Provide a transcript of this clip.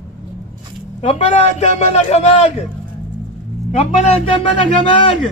ربنا ينتقم منك يا ماجد، ربنا ينتقم منك يا ماجد.